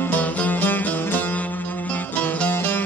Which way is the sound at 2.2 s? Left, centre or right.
Left.